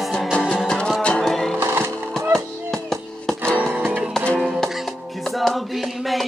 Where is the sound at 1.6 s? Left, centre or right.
Right.